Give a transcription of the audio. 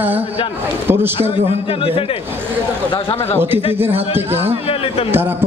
পুরস্কার গ্রহণ করবে অতিথিদের হাত থেকে তারা।